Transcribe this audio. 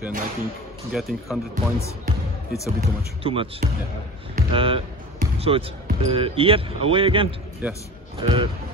And I think getting 100 points, it's a bit too much. Too much. Yeah. So it's ÍR away again. Yes.